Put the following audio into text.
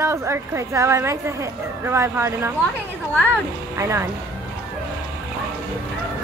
Those earthquakes. Have I meant to hit revive hard enough? Blocking is allowed. I know.